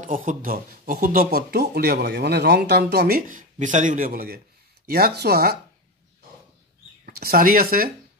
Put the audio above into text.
অশুদ্ধ পদটো উলিয়াব লাগে, মানে ৰং টাৰ্মটো আমি বিচাৰি উলিয়াব লাগে। ইয়াত চোৱা, 4 আছে।